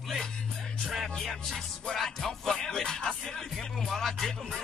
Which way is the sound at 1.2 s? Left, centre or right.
Centre.